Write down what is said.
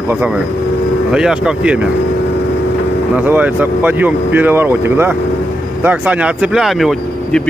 Пацаны, Гаяшка в теме. Называется подъем переворотик, да? Так, Саня, отцепляем его.